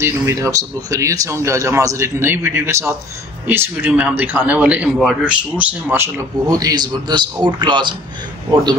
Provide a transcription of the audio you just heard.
उम्मीद है आप सब लोग खैरियत से होंगे। आज हम हाजिर एक नई वीडियो के साथ। इस वीडियो में हम दिखाने वाले एम्ब्रॉयडर्ड सूट्स हैं, माशाल्लाह बहुत ही ज़बरदस्त आउट क्लास है और।